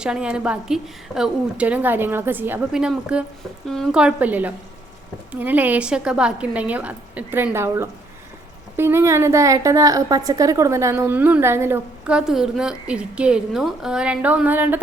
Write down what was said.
ഞാൻ ബാക്കി ഊറ്റലും കാര്യങ്ങളൊക്കെ ചെയ്യുക. അപ്പോൾ പിന്നെ നമുക്ക് കുഴപ്പമില്ലല്ലോ. ഇങ്ങനെ ലേശമൊക്കെ ബാക്കിയുണ്ടെങ്കിൽ ഇത്ര ഉണ്ടാവുള്ളൂ. പിന്നെ ഞാനിത് ഏട്ടതാ പച്ചക്കറി കൊടുത്തിട്ടുണ്ടായിരുന്നു, ഒന്നും ഉണ്ടായിരുന്നില്ല, ഒക്കെ തീർന്ന് ഇരിക്കുകയായിരുന്നു. ഒന്നോ രണ്ടോ.